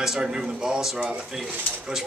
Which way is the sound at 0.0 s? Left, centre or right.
Centre.